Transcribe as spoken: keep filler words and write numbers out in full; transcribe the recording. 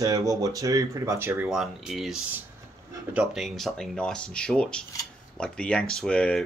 World War Two, pretty much everyone is adopting something nice and short. Like the Yanks were